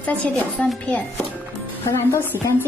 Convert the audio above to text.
再切点蒜片，荷兰豆洗干净。